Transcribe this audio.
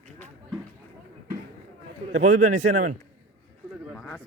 এ প্রদীপ দা, নিচে নামেন। মাছ।